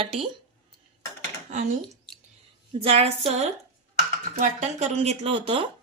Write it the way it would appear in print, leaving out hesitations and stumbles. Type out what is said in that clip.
आणि जाडसर वाटण करून घेतलं होतं.